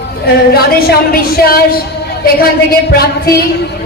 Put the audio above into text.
রাধেশ্যাম বিশ্বাস এখান থেকে প্রার্থী।